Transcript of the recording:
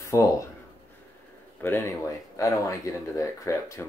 Full. But anyway, I don't want to get into that crap too